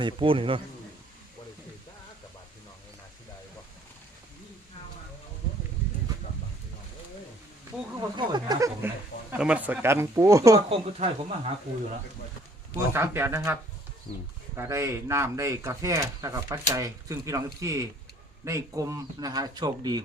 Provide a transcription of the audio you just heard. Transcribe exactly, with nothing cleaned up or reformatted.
ให้ปูนี่เนาะ ปูคือว่าเข้าไปหาผมนะ นมัสการปู ตัวคงก็ใช่ผมมาหาปูอยู่แล้วปูสามแปดนะครับ ก็ได้น้ำได้กาแฟแล้วก็ปัจจัย ซึ่งพี่น้องที่ ในกรมนะฮะโชคดี